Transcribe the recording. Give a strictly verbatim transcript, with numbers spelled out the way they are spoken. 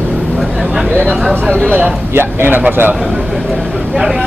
Ini for sale juga ya? Ya, ini for sale.